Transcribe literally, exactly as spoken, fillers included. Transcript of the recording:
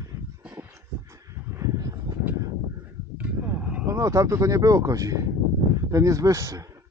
No, no, tamto to nie było kozi. Ten jest wyższy.